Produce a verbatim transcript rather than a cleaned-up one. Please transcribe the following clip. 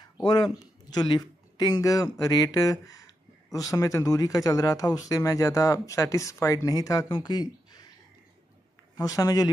और जो lifting rate उस समय तंदूरी का चल रहा था उससे मैं ज़्यादा सेटिस्फाइड नहीं था, क्योंकि उस समय जो।